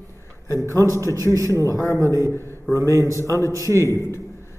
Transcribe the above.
And constitutional harmony remains unachieved.